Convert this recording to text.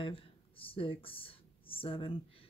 5, 6, 7.